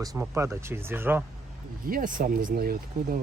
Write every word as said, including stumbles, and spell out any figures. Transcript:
Мопеда чи зіжа. Я сам не знаю, откуда.